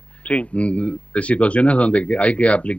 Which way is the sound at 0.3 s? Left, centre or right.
Left.